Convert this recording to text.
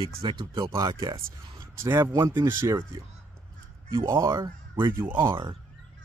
Executive Appeal Podcast. Today I have one thing to share with you. You are where you are.